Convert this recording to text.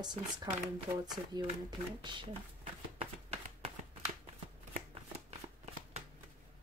Person's current thoughts of you in the connection.